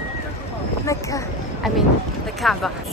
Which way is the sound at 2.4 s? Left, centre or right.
Centre.